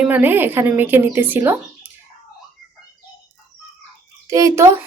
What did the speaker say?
পরিমাণে এখানে মেখে নিতেছিল। তো এই তো।